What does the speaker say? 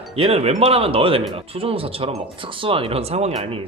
얘는 웬만하면 넣어야 됩니다. 초중고사처럼 막 특수한 이런 상황이 아닌.